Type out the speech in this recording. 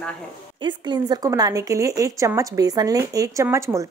है। इस क्लींजर को बनाने के लिए 1 चम्मच बेसन लें, 1 चम्मच मुल्तानी।